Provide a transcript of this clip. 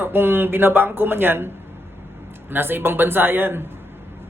Kung binabangko man yan, nasa ibang bansa yan.